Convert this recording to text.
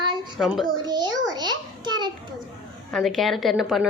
ரொம்ப ஒரே ஒரு கேரட் போதும். அந்த கேரட் என்ன பண்ண?